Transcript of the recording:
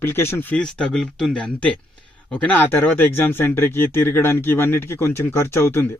Application fee తగులుతుంది అంతే. ఓకేనా? ఆ తర్వాత ఎగ్జామ్ సెంటర్కి తిరగడానికి ఇవన్నిటికీ కొంచెం ఖర్చు అవుతుంది.